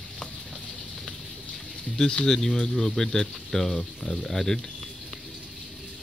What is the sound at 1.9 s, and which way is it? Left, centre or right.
Speech, centre.